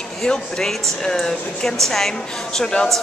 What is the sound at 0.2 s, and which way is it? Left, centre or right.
Speech, centre.